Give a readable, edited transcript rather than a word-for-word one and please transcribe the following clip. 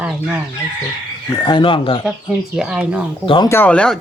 อ้ายน้องไอ้สุด ไอ้น้องก็ จักเพิ่นสิอ้ายน้อง ของเจ้าแล้ว